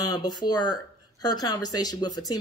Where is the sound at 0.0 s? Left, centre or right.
Centre.